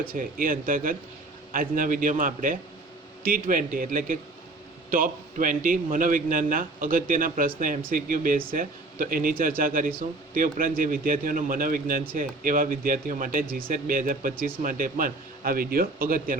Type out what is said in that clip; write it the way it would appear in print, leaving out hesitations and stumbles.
છે. એ અંતર્ગત આજના વિડીયોમાં આપણે T20 એટલે કે ટોપ 20 મનોવિજ્ઞાનના અગત્યના પ્રશ્ન એમસીક્યુ બેઝ છે, તો એની ચર્ચા કરીશું. તે ઉપરાંત જે વિદ્યાર્થીઓનું મનોવિજ્ઞાન છે એવા વિદ્યાર્થીઓ માટે જીસેટ 2025 માટે પણ આ વિડીયો અગત્યનો.